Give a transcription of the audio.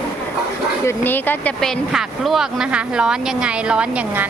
จุดนี้ก็จะเป็นผักลวกนะคะ ร้อนยังไงร้อนอย่างนั้น